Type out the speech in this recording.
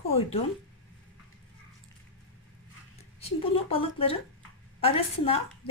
Koydum. Şimdi bunu balıkların arasına.